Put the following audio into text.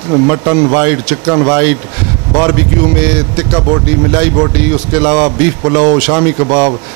Mutton white, chicken white, barbecue में टिक्का बोटी, मलाई बोटी, उसके अलावा बीफ पुलाव, शामी कबाब।